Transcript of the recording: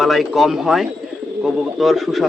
বালাই কম হয়, কবুতর সুস্বাস্থ্য।